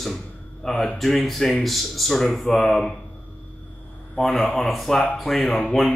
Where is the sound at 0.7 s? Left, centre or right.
Centre.